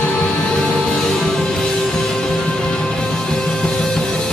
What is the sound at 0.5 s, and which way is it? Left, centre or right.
Music, centre.